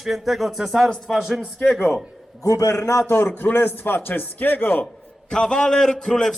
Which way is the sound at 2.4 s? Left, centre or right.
Left.